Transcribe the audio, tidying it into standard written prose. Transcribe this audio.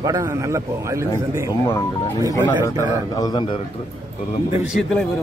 படம் நல்லா போகும், அதுல இருந்து சந்தேகம். ரொம்ப நன்றி. நீங்கள் சொன்னால் கரெக்டாக தான் இருக்கும். அதுதான் டைரக்டர். இந்த விஷயத்தில் இவர்.